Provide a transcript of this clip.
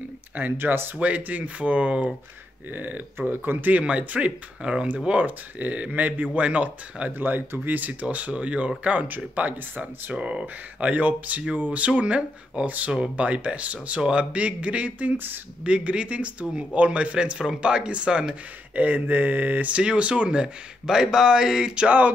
I'm just waiting for continue my trip around the world. Maybe why not? I'd like to visit also your country, Pakistan. So I hope see you soon, also by person. So a big greetings to all my friends from Pakistan, and see you soon. Bye bye, ciao.